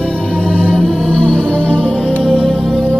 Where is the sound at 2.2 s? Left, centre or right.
Centre.